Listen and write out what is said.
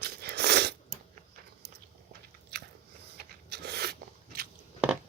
(no speech)